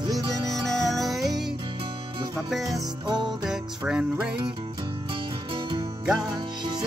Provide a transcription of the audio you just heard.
Living in LA with my best old ex-friend Ray. Gosh, she's